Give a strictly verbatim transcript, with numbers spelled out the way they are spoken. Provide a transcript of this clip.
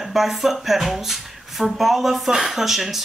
By Foot Pedals for Bala Foot Cushions.